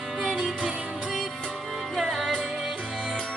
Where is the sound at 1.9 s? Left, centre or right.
Centre.